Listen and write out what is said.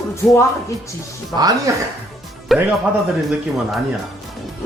좋아하겠지, 씨발. 아니야. 내가 받아들인 느낌은 아니야.